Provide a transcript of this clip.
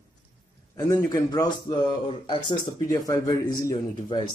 And then you can browse or access the PDF file very easily on your device.